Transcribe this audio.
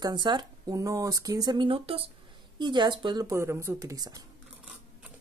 Descansar unos 15 minutos y ya después lo podremos utilizar.